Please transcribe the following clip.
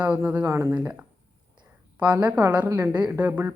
ആവുന്നത് കാണുന്നില്ല. പല കളറിലുണ്ട്. ഡബിൾ.